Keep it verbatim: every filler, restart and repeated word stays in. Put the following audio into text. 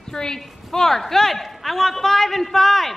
Three, four. Good. I want five and five.